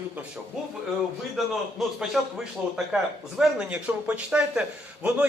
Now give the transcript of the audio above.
Все. Був видано, ну, спочатку вийшло таке звернення, якщо ви почитаєте, воно.